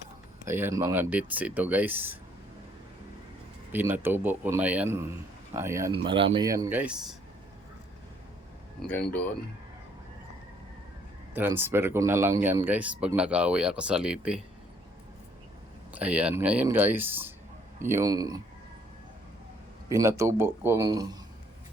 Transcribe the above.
Ayan, mga dates ito, guys. Pinatubo ko na yan. Ayan, marami yan, guys. Hanggang doon. Transfer ko na lang yan, guys, pag nakauwi ako sa Leyte. Ayan, ngayon guys, yung pinatubo kong